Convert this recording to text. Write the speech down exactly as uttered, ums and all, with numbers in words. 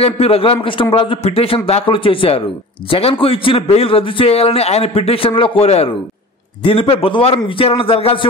MP Raghurama Krishnam Raju petition దాఖలు చేశారు. జగన్ కు ఇచ్చిన బెయిల్ రద్దు చేయాలని ఆయన పిటిషన్లో కోరారు. దీనిపై బుధవారం విచారణ జరగాల్సి.